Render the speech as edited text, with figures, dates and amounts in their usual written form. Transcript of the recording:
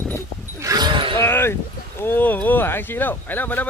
เอ้ยโอ้โหหางชี้แล้วไปแล้วไปแล้ว